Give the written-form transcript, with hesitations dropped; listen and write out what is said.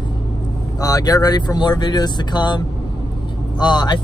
Get ready for more videos to come. I